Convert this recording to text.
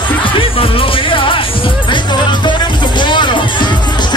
These brothers over here, all right. They gonna throw them some water.